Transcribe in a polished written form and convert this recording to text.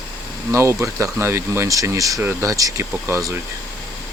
На обертах навіть менше, ніж датчики показують.